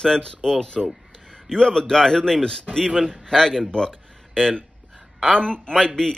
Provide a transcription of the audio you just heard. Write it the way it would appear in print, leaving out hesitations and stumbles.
Sense also. You have a guy, his name is Stephen Hagenbuck, and I might be